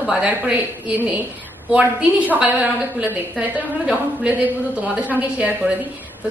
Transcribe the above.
বাজার করে এনে পরদিনই সকালবেলা আমাকে খুলে দেখতে হয়। তো আমি যখন খুলে দেখবো তো তোমাদের সঙ্গে শেয়ার করে দিই। তো।